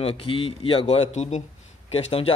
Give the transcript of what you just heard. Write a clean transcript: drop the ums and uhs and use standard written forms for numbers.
Aqui e agora é tudo questão de